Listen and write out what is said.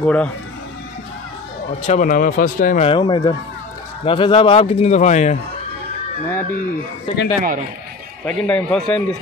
घोड़ा अच्छा बना हुआ है। फर्स्ट टाइम आया हूँ मैं इधर। राफे साहब आप कितनी दफ़ा आए हैं? मैं अभी सेकंड टाइम आ रहा हूँ। Second time, first time किस?